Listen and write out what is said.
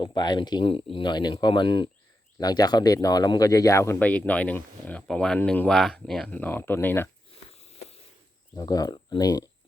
ตรงปลายมันทิ้งอีกหน่อยหนึ่งเพราะมัน หลังจากเขาเด็ดหน่อแล้วมันก็จะยาวขึ้นไปอีกหน่อยหนึ่งประมาณ1 วาเนี่ยหน่อต้นนี้นะ แล้วก็อันนี้